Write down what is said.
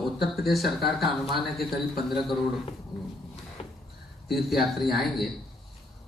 उत्तर प्रदेश सरकार का अनुमान है कि करीब 15 करोड़ तीर्थयात्री आएंगे।